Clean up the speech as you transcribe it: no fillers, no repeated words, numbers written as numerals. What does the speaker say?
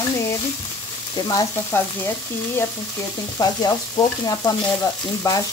Nele. Tem mais pra fazer aqui, é porque tem que fazer aos poucos, né? A panela embaixo.